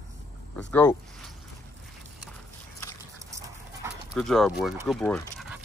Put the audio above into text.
Let's go. Good job, boy. Good boy.